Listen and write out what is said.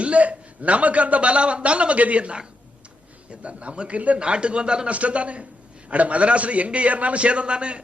இல்ல நமக்கு அந்த பலா வந்தாலும் நமக்கு எது என்ன ஆகும்? நமக்கு இல்ல, நாட்டுக்கு வந்தாலும் நஷ்டம் தானே. அட மதராசுல எங்க ஏறினாலும் சேதம் தானே.